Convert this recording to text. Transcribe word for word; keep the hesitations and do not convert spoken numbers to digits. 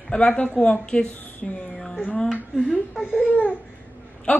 E pa tankou an kesyon, non?